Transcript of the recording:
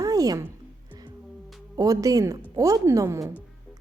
Один одному.